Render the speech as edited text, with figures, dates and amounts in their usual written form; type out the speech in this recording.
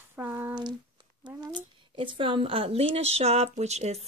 From where, Mommy? It's from Lena's shop, which is